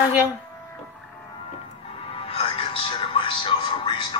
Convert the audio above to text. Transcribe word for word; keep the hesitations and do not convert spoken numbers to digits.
Canción. I consider myself a reasonable.